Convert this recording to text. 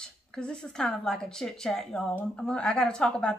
Because this is kind of like a chit chat, y'all. I got to talk about